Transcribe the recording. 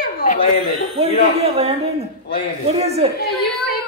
Landon. What did you get, Landon? Landon. What is it?